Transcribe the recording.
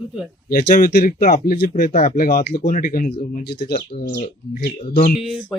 याच्या व्यतिरिक्त आपले जे प्रेत आहे आपल्या गावातले कोण्या ठिकाणी म्हणजे त्याच्या हे दहन?